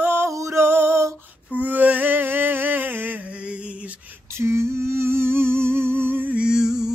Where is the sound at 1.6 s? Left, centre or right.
Right.